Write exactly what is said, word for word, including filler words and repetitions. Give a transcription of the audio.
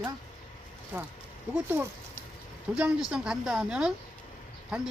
자, 이것도 도장직선 간다 하면은 반대.